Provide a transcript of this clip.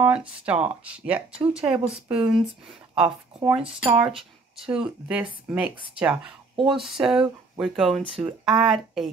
Cornstarch. Yeah, 2 tablespoons of cornstarch to this mixture. Also, we're going to add a